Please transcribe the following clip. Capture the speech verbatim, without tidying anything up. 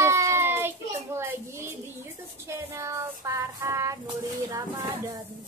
Hai, ketemu lagi di YouTube channel Farhan Nuri Ramadan.